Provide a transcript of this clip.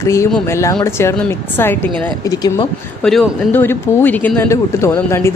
ക്രീമും എല്ലാം കൂടെ ചേർന്ന് മിക്സായിട്ടിങ്ങനെ ഇരിക്കുമ്പം ഒരു എന്തോ ഒരു പൂ ഇരിക്കുന്നതിന്റെ കൂട്ട് തോന്നും. ദാണ്ട്.